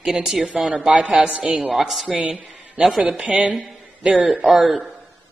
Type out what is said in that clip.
get into your phone or bypass any lock screen. Now for the PIN, there are